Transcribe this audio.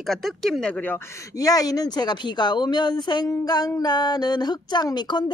뜻깊네. 그려. 이 아이는 제가 비가 오면 생각나는 흑장미.